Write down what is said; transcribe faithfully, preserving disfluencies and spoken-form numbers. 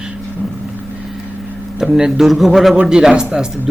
তার মানে দৈর্ঘ্য বরাবর যে রাস্তা আছে।